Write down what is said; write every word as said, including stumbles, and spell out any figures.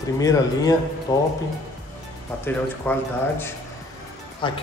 Primeira linha, top, material de qualidade. Aqui.